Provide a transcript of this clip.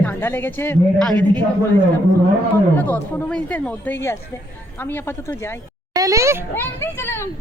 ঠান্ডা লেগেছে, আগে থেকেই তো বলেছিলাম। 10-15 মিনিটের মধ্যেই আসবে। আমি আপাতত যাই।